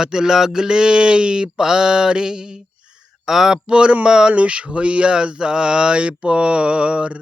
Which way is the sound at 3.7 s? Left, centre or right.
Right.